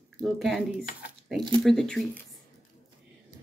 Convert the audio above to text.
Little candies. Thank you for the treats.